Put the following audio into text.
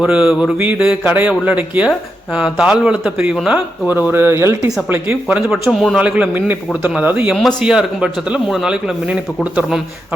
ஒரு வீடு கடையை உள்ளடக்கிய தாழ்வழுத்த பிரிவுனா ஒரு எல்டி சப்ளைக்கு குறைஞ்சபட்சம் 3 நாளைக்குள்ள மின் இணைப்பு கொடுத்துடணும். அதாவது எம்எஸ்சியாக இருக்கும் பட்சத்தில் 3 நாளைக்குள்ள மின் இணைப்பு கொடுத்துடணும்.